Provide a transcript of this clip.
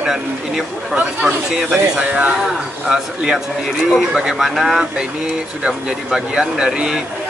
Dan ini proses produksinya tadi saya lihat sendiri bagaimana ini sudah menjadi bagian dari.